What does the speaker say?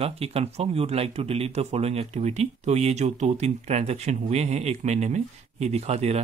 कि confirm you'd like to delete the following activity। तो ये जो 2-3 ट्रांजैक्शन हुए हैं एक महीने में ये दिखा दे रहा है।